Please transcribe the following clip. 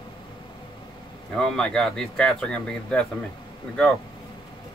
Oh my God, these cats are going to be the death of me. Go.